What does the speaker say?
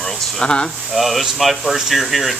So, this is my first year here at